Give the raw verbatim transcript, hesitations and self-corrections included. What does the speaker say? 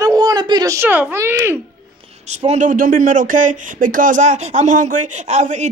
Don't want to be the chef. Mm. Spawn, don't, don't be mad, okay? Because I, I'm hungry. I haven't eaten.